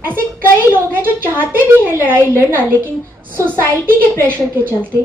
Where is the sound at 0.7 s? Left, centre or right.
Right.